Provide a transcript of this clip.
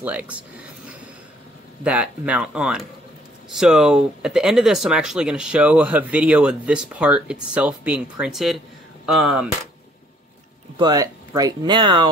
Legs that mount on. So at the end of this, I'm actually going to show a video of this part itself being printed. But right now,